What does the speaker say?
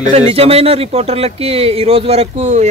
నిజమైన రిపోర్టర్లకి ఈ రోజు వరకు.